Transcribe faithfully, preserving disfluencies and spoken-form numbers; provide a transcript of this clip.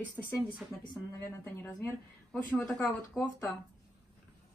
триста семьдесят написано, наверное, это не размер. В общем, вот такая вот кофта.